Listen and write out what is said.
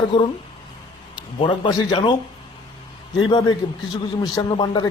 করুন, বরাকবাসী জানুক যেইভাবে কিছু কিছু মিষ্টান্ন ভাণ্ডারে।